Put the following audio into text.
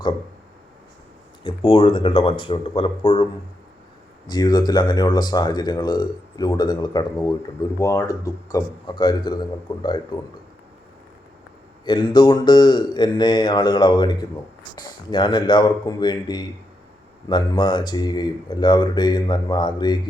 എപ്പോഴും നിങ്ങളുടെ മനസ്സിലുണ്ട്. പലപ്പോഴും ജീവിതത്തിൽ അങ്ങനെയുള്ള സാഹചര്യങ്ങളിലൂടെ നിങ്ങൾ കടന്നു പോയിട്ടുണ്ട്. ഒരുപാട് ദുഃഖം അക്കാര്യത്തിൽ നിങ്ങൾക്കുണ്ടായിട്ടുമുണ്ട്. എന്തുകൊണ്ട് എന്നെ ആളുകൾ അവഗണിക്കുന്നു? ഞാൻ എല്ലാവർക്കും വേണ്ടി നന്മ ചെയ്യുകയും എല്ലാവരുടെയും നന്മ ആഗ്രഹിക്കുകയും.